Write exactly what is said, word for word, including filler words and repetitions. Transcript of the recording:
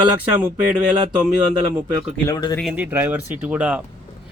లక్ష ముప్పై ఏడు వేల తొమ్మిది వందల ముప్పై ఒక్క కిలోమీటర్ తిరిగింది. డ్రైవర్ సీట్ కూడా.